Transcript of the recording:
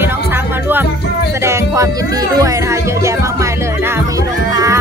น้องช้างมาร่วมแสดงความยินดีด้วยนะคะ เยอะแยะมากมายเลยนะคะ มีโรงทา